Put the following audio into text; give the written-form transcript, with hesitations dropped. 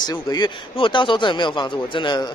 15个月，如果到时候真的没有房子，我真的。